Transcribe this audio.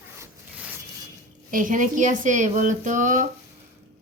এখানে কি আছে বলো তো?